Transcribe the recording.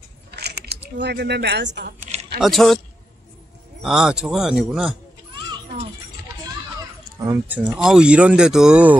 Oh, I remember I was up. 아, 저거 아니구나. 아무튼, 아우, 이런데도.